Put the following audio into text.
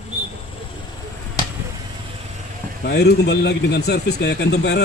Pak Heru kembali lagi dengan servis gaya kontemporer.